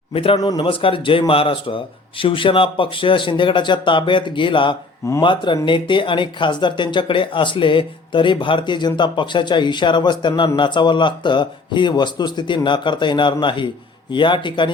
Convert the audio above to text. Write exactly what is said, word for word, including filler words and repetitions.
मित्रांनो नमस्कार, जय महाराष्ट्र. शिवसेना पक्ष शिंदेगटाच्या ताब्यात गेला, मात्र नेते आणि खासदार त्यांच्याकडे असले तरी भारतीय जनता पक्षाच्या इशाऱ्यावरच त्यांना नाचावं लागतं, ही वस्तुस्थिती नाकारता येणार नाही. या ठिकाणी.